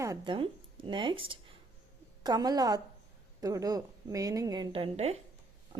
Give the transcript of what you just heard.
అర్థం. Next కమలాతుడు meaning ఏంటంటే.